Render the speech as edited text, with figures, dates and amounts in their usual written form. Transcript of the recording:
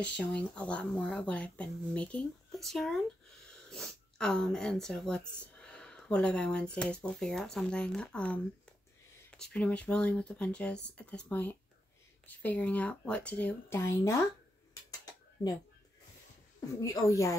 Showing a lot more of what I've been making with this yarn. And so what I Buy Wednesdays, we'll figure out something. Just pretty much rolling with the punches at this point. Just figuring out what to do. Dinah? No. Oh yeah,